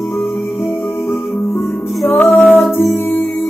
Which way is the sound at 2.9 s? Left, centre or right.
Left.